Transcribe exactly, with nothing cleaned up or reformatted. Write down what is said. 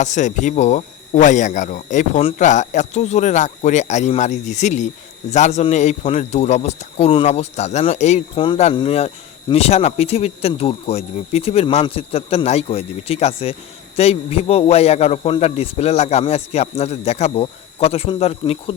আছে Vivo Y এগারো। এই ফোনটা এত জোরে রাগ করে আড়ি মারি দিছিলি, যার জন্য এই ফোনের দূর অবস্থা, করুণ অবস্থা, যেন এই ফোনটা নিশানা পৃথিবীতে দূর করে দিবে, পৃথিবীর মানচিত্রতে নাই করে দিবে, ঠিক আছে। তো এই ভিভো ওয়াই এগারো ফোনটার ডিসপ্লে লাগা আমি আজকে আপনাদের দেখাবো কত সুন্দর নিখুঁত।